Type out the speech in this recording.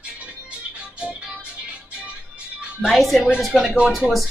Nice, and we're just going to go into a